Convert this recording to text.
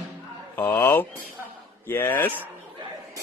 Oh. Yes.